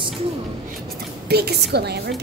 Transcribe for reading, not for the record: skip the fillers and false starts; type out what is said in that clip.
School is the biggest school I ever been.